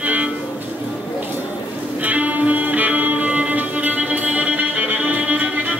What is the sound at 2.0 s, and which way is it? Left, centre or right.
Music, right.